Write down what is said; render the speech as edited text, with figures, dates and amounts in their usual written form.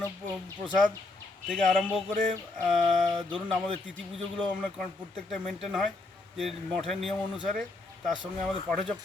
প্রসাদ থেকে আরম্ভ করে ধরুন আমাদের তিথি পুজোগুলো আমরা প্রত্যেকটা মেনটেন হয় যে মঠের নিয়ম অনুসারে। তার সঙ্গে আমাদের পাঠচক্র।